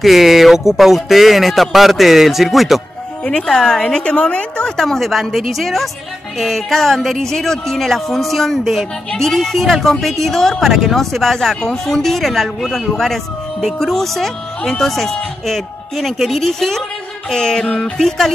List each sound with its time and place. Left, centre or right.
0.0 s speech: centre
3.4 s a woman's voice: centre
4.7 s a woman's voice: centre